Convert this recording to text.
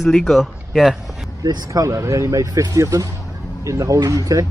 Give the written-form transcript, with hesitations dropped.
Legal, yeah. This colour, they only made 50 of them in the whole of the UK.